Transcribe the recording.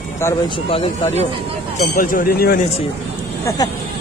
उतार भाई, छुपा के उतारियो, चप्पल चोरी नहीं होनी चाहिए।